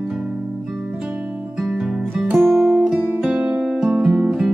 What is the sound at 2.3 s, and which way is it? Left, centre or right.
Music, centre.